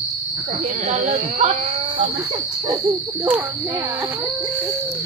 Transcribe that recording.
តែហ៊ានក៏លើកផុតបើមិនចិត្តឈឺដួលនេះ។